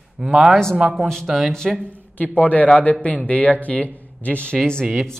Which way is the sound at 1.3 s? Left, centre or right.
Centre.